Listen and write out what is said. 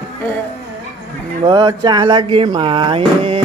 Bocah lagi main.